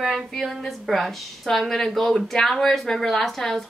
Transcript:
Where I'm feeling this brush. So I'm gonna go downwards. Remember last time I was